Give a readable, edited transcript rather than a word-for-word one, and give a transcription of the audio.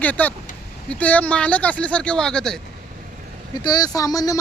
घेतात. इथे हे मालक असल्यासारखे वागत आहेत. इथे सामान्य.